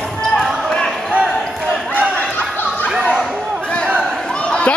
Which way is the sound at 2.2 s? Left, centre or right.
Left.